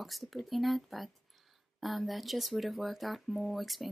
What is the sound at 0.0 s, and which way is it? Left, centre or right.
A woman's voice, centre.